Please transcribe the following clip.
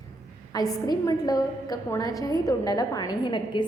Ice cream म्हटलं का कोणाच्याही तोंडाला पाणी हे नक्कीच.